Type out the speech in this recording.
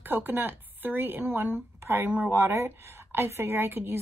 Coconut 3-in-1 primer water. I figure I could use